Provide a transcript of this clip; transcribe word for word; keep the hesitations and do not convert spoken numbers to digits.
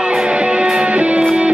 (no speech)